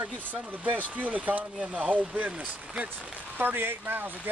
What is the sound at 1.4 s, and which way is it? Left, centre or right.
Speech, right.